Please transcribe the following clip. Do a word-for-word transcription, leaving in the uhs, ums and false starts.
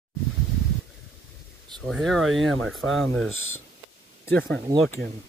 So here I am, I found this different looking.